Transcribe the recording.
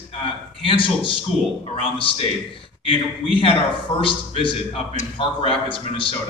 Canceled school around the state, and we had our first visit up in Park Rapids, Minnesota.